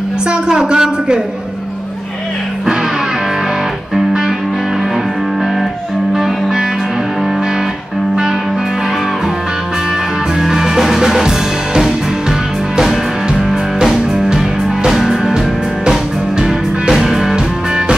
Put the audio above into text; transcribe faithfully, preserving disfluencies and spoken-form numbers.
Song called Gone for Good.